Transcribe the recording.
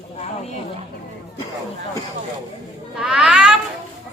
สาม